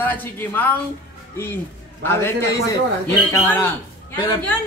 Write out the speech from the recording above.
A Chiquimán y a ver qué dice. Mire, camarada. Pero